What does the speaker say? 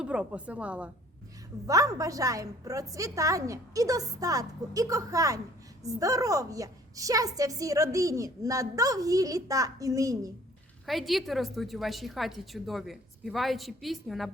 Добро посилала. Вам бажаєм процвітання і достатку, і кохання, здоров'я, щастя всій родині на довгі літа і нині. Хай діти ростуть у вашій хаті чудові, співаючи пісню на.